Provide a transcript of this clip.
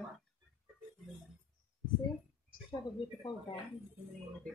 See? She have a beautiful gown.